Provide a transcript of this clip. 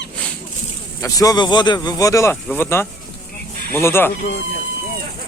А все, виводила? Виводна? Молода.